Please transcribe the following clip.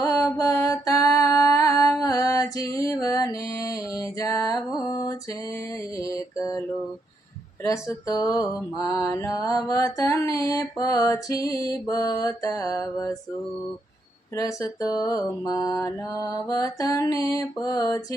બતાવ, જીવને જાવું છે એકલું. રસ્તો માનવ તને પછી બતાવશું, રસ્તો માનવ તને પછી.